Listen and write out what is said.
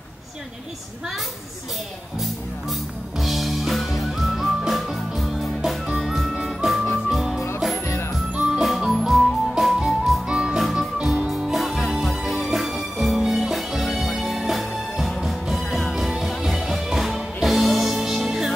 希望你们会喜欢，谢谢。